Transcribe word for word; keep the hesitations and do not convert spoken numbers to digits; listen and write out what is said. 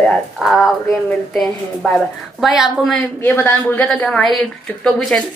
यार आगे मिलते हैं, बाय बाय। भाई आपको मैं ये बताना भूल गया था कि हमारी टिकटॉक भी चैनल।